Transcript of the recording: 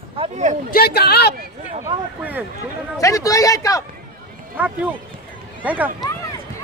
Jacob up. Send it to Jacob. Matthew. Venga.